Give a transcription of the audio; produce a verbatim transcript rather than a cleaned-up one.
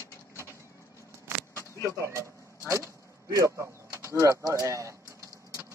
दुई हप्ता होला। हजुर? दुई हप्ता हुन्छ। दुई हप्ता ए।